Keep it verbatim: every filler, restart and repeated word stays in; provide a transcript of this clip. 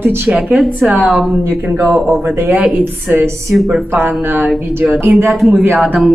To check it, um, you can go over there. It's a super fun uh, video. In that movie, Adam.